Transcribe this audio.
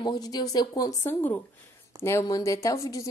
Mordida e eu sei o quanto sangrou, né? Eu mandei até o videozinho.